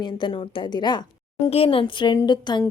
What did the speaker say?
ಅಂತ ನೋಡ್ತಾ ಇದ್ದೀರಾ? ನನಗೆ ನನ್ನ ಫ್ರೆಂಡ್ ತಂಗಿ.